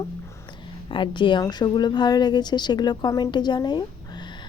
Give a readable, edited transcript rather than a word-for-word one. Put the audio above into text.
আর যে অংশগুলো ভালো লেগেছে সেগুলো কমেন্টে জানাইও।